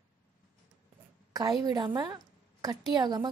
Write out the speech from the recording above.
கைவிடாமல் கட்டியாகாமல்.